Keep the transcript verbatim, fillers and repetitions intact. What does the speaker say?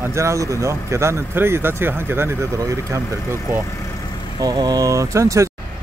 안전하거든요. 계단은 트랙이 자체가 한 계단이 되도록 이렇게 하면 될 것 같고, 어, 어, 전체.